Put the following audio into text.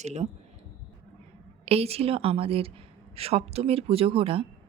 এই ছিল আমাদের সপ্তমীর পুজো ঘোরা।